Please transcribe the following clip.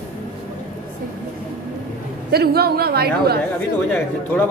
Sir हुआ हुआ white हुआ। हो जाएगा, अभी तो हो जाएगा थोड़ा।